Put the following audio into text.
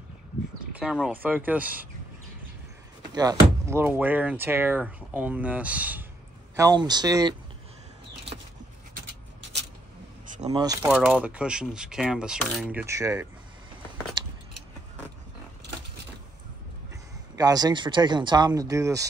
The camera will focus. Got a little wear and tear on this helm seat. For the most part, all the cushions, canvas are in good shape. Guys, thanks for taking the time to do this.